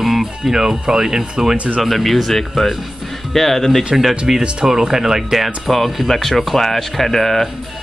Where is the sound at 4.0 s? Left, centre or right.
Centre.